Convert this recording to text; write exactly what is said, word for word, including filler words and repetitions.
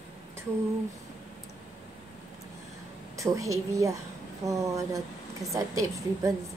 Too too heavy ah for the cassette tapes ribbons.